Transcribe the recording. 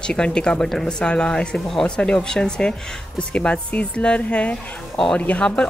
Chicken tikka, butter मसाला, ऐसे बहुत सारे ऑप्शंस है। उसके बाद सीजलर है और यहाँ पर।